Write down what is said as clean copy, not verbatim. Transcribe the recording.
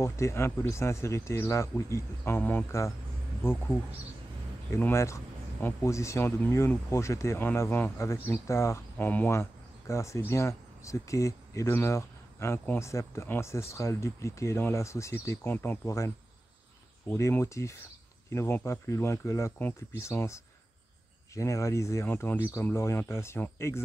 Apporter un peu de sincérité là où il en manqua beaucoup et nous mettre en position de mieux nous projeter en avant avec une tare en moins, car c'est bien ce qu'est et demeure un concept ancestral dupliqué dans la société contemporaine pour des motifs qui ne vont pas plus loin que la concupiscence généralisée entendue comme l'orientation.